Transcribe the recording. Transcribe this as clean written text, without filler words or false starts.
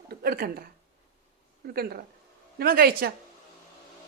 എടുക്കണ്ട, എടുക്കണ്ട. നിമ്മ കഴിച്ച.